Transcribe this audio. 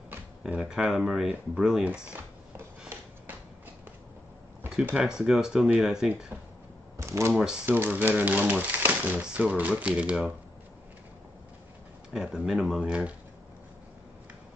And a Kyler Murray Brilliance. 2 packs to go. Still need, I think, one more silver veteran, one more and a silver rookie to go at the minimum here.